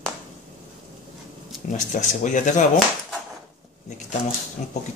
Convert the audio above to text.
Nuestra cebolla de rabo, le quitamos un poquito.